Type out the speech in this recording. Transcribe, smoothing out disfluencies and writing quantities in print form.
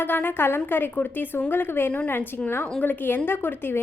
அழகான கலம்கரி குர்த்திஸ் உங்களுக்கு வேணும்னு நினச்சிங்கன்னா உங்களுக்கு எந்த குர்த்தி